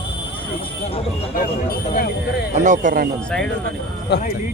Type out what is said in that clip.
అన్న, ఒకరు రండి.